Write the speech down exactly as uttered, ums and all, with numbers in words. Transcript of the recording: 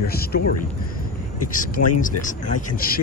Your story explains this, and I can share.